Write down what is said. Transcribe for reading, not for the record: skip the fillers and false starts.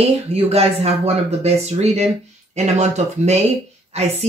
You guys have one of the best reading in the month of May. I see.